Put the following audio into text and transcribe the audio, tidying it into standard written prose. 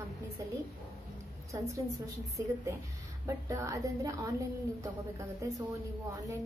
ಕಂಪ್ನೀಸಲ್ಲಿ sunscreens lotion ಸಿಗುತ್ತೆ. But ಅದಂದರೆ ಆನ್ಲೈನಲ್ಲಿ ನೀವು ತೊಗೋಬೇಕಾಗುತ್ತೆ. ಸೊ ನೀವು ಆನ್ಲೈನ್.